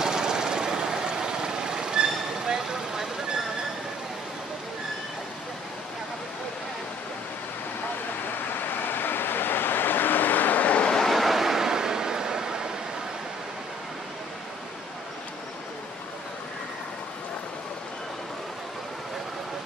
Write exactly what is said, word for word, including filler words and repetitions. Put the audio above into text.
(no speech)